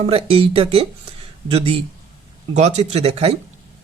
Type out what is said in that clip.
আমরা এইটাকে যদি গ চিত্রে দেখাই।